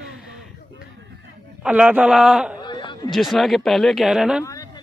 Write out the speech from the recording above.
अल्लाह ताला जिस तरह के पहले कह रहे हैं ना।